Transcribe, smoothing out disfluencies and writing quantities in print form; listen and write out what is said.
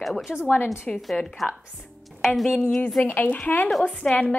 which is 1 2/3 cups. And then using a hand or stand